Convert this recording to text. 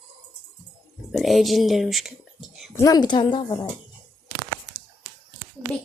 Böyle evcilleşmiş köpek. Bundan bir tane daha var abi.